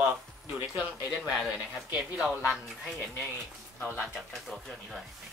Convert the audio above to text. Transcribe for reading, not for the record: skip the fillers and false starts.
อยู่ในเครื่อง Alienware เลยนะครับ เกมที่เรา run ให้เห็นเนี่ยเรา run จากเจ้าตัวเครื่องนี้เลย